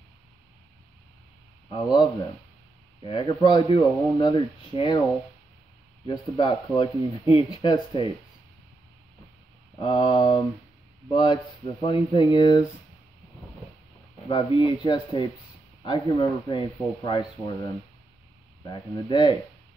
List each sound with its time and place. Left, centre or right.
1.7 s speech: centre
6.3 s speech: centre
9.8 s speech: centre
14.3 s speech: centre
18.6 s speech: centre